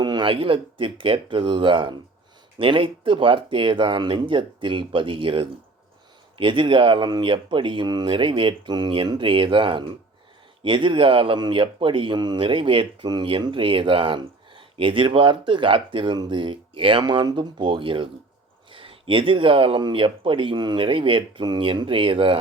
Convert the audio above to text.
அகிலத்திற்கேற்றதுதான் நினைத்து பார்த்தேதான் நெஞ்சத்தில் பதிகிறது. எதிர்காலம் எப்படியும் நிறைவேற்றும் என்றேதான், எதிர்காலம் எப்படியும் நிறைவேற்றும் என்றேதான் எதிர்பார்த்து காத்திருந்து ஏமாந்தும் போகிறது. எதிர்காலம் எப்படியும் நிறைவேற்றும் என்றேதான்.